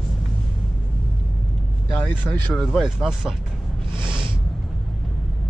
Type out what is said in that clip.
Ja nisam išao na 20 na sat.